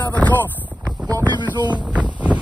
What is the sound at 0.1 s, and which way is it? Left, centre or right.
Chopping, left.